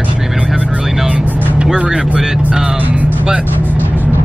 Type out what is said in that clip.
Airstream, and we haven't really known where we're gonna put it. But